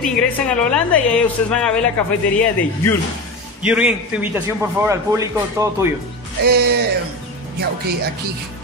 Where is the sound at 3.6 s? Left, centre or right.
Centre.